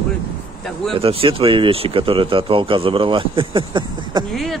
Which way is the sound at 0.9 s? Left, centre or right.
Right.